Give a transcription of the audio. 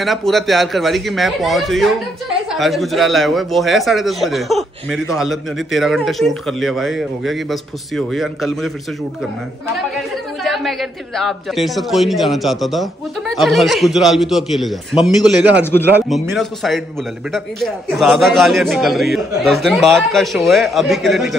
ना पूरा तैयार करवा रही कि मैं पहुंच रही हूँ, हर्ष गुजराल आए हुए, वो है 10:30 बजे। मेरी तो हालत नहीं होती, 13 घंटे शूट कर लिया भाई, हो गया कि बस फुस्सी हो गई। और कल मुझे फिर से शूट करना है। पापा कहते तू जा, मैं कहती आप जाओ। तेरे साथ कोई नहीं जाना चाहता था, अब हर्ष गुजराल भी तो अकेले जा, मम्मी को ले जा हर्ष गुजराल। मम्मी ने उसको साइड पे बुला ले, बेटा ज्यादा गालियां निकल रही है, 10 दिन बाद का शो है, अभी के लिए निकल।